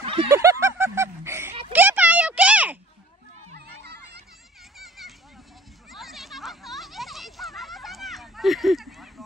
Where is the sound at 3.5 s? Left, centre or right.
Right.